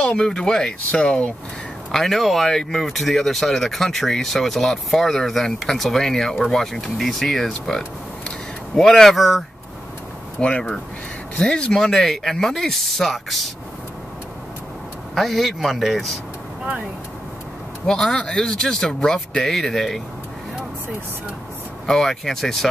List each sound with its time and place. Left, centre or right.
0.0 s speech: centre
1.9 s speech: centre
8.7 s speech: centre
10.4 s speech: centre
11.7 s speech: centre
15.1 s speech: centre
17.8 s speech: centre
21.8 s speech: centre